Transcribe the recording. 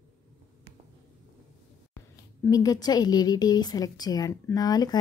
മികച്ച LED TV select ചെയ്യാൻ നാല്.